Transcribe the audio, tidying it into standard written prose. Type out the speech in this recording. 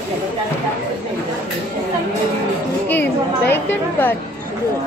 It's bacon, but good.